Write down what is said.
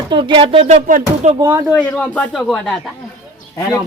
તું કહેતો તો, પણ તું તો ગોંડો, એ રોંભા તો ગોડા હતા. હે.